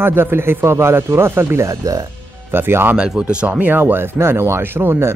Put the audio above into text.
في الحفاظ على تراث البلاد. ففي عام 1922.